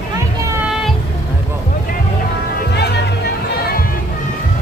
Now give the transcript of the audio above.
Hi guys! Hi po.